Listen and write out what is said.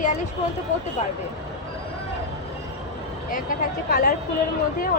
42 পর্যন্ত পড়তে পারবে। একটা থাকছে কালারফুলের মধ্যে।